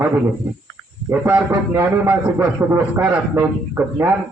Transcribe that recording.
समाधी घेतली. याचा अर्थ ज्ञानी माणसं जास्त दिवस का राहत नाही? का ज्ञान.